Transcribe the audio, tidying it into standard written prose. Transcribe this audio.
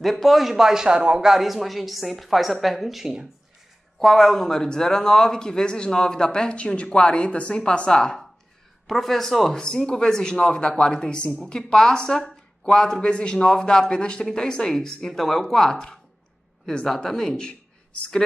Depois de baixar um algarismo, a gente sempre faz a perguntinha. Qual é o número de 0 a 9 que vezes 9 dá pertinho de 40 sem passar? Professor, 5 vezes 9 dá 45 que passa, 4 vezes 9 dá apenas 36. Então é o 4. Exatamente.